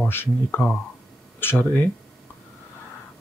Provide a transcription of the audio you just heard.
إيقاع شرقي.